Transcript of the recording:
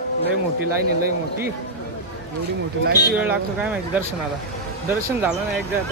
लय मोठी लाईन आहे, लय मोठी. एवढी मोठी लाईन. किती वेळ लागतो काय माहिती दर्शनाला. दर्शन झालं ना एकदा.